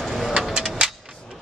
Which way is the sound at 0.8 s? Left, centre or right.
Right.